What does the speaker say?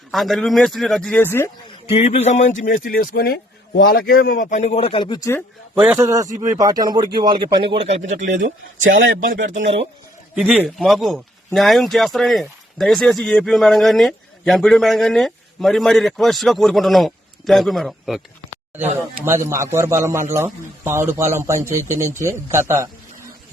ఆ నలుగురు మేస్త్రీలు రద్దు చేసి టీడీపీకి సంబంధించి మేస్త్రీలు వేసుకుని వాళ్ళకే పని కూడా కల్పించి వైఎస్ఆర్సీపీ పార్టీ అనుబడికి వాళ్ళకి పని కూడా కల్పించట్లేదు. చాలా ఇబ్బంది పెడుతున్నారు. ఇది మాకు న్యాయం చేస్తారని దయచేసి ఏపీ మేడం గారిని, ఎంపీడీ మేడం గారిని మరీ మరీ రిక్వెస్ట్ గా కోరుకుంటున్నాం. Thank you madam. Okay. మాది మాకవరపాలెం మండలం మామిడిపాలెం పంచాయతీ నుంచి గత